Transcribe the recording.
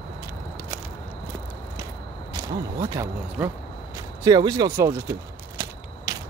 I don't know what that was, bro. So yeah, we just gonna soldier through.